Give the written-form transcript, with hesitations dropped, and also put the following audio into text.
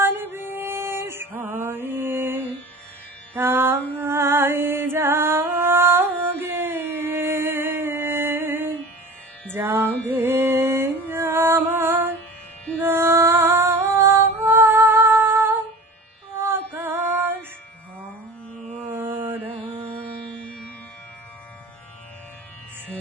বিষয়ে তাই জাগে, জাগে আমার গা আকাশ ভরা।